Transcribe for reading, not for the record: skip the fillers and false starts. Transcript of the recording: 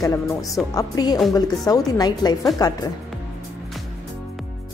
கிளம்பணும். ஸோ அப்படியே உங்களுக்கு சவுதி நைட் லைஃப்பை காட்டுறேன்.